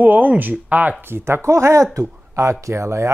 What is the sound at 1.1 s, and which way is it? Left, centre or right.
Speech, right.